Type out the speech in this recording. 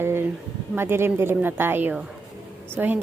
Madilim-dilim na tayo. So, hindi